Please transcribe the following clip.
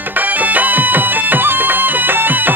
(no speech)